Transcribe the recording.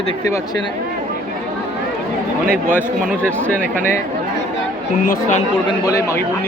দেখতে পাচ্ছেন অনেক বয়স্ক মানুষ এসছেন এখানে পুণ্য স্নান করবেন বলে মাঘী পূর্ণিমা।